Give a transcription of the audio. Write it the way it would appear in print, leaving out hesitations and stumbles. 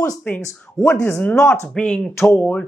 Things, what is not being told.